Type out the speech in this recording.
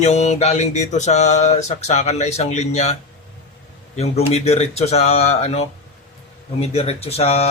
Yung galing dito sa saksakan na isang linya, yung dumidiretso sa ano, dumidiretso sa